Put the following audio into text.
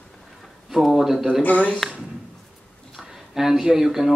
For the deliveries. And here you can